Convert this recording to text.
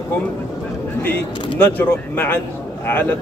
لنجرؤ معا على.